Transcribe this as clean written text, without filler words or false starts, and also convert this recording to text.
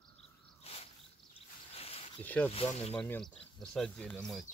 Сейчас в данный момент насадили мы.